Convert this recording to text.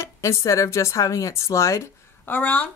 instead of just having it slide around.